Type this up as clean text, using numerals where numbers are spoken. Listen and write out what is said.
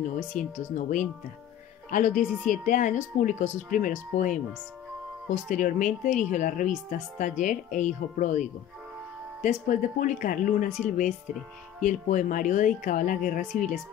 1990. A los 17 años publicó sus primeros poemas. Posteriormente dirigió las revistas Taller e Hijo Pródigo. Después de publicar Luna Silvestre y el poemario dedicado a la Guerra Civil